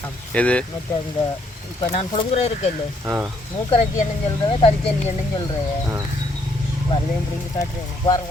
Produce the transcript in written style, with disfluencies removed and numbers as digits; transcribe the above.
எது? மற்ற இந்த இப்போ நான் புழுங்குற இருக்கல்ல, மூக்கரைச்சி என்னன்னு சொல்கிறேன், தடிச்சல்லி என்னன்னு சொல்கிறேன். வரலையும் பிடிங்கி காட்டுறேன். பாருங்க.